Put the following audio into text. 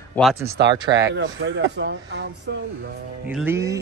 Watching Star Trek. And they'll play that song, I'm so lonely.